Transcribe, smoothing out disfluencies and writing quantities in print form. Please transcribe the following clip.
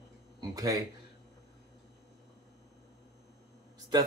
Okay? Steph.